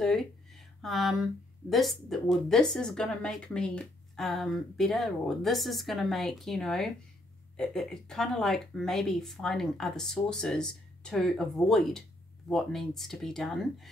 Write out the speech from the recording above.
Do. This is going to make me better, or this is going to make, you know, it kind of like maybe finding other sources to avoid what needs to be done.